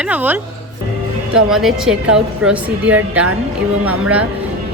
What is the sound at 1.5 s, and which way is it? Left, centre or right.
Speech, centre.